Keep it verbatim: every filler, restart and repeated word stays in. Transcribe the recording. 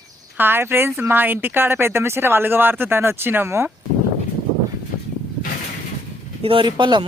Hi friends, మా ఇంటికాడ పెద్ద మిషన్ వలుగు వారుతుందని వచ్చినాము. ఇది వరి పొలం.